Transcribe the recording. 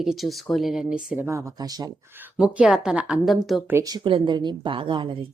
చూసుకోలేనన్ని cinema అవకాశాలు. ముఖ్యంగా తన అందంతో ప్రేక్షకులందరినీ బాగా అలరించింది.